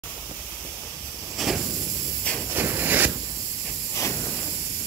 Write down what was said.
(no speech)